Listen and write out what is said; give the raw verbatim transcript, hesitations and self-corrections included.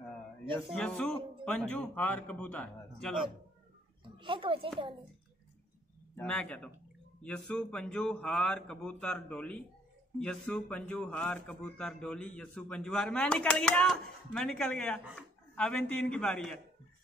यसु पंजू हार कबूतर। चलो एक बजे डोली। मैं कहता हूँ यसु पंजू हार कबूतर डोली, यसु पंजू हार कबूतर डोली, यसु पंजू हार। मैं निकल गया, मैं निकल गया। अब इन तीन की बारी है।